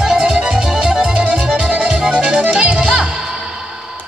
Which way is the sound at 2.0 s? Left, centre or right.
Centre.